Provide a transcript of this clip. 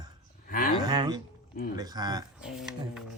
หาง หาง เลข 5 โอ้